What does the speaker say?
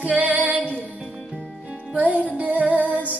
Can't get away to dust.